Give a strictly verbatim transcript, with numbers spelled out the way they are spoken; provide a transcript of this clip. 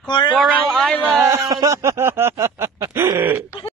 Coral Coral Island! Island!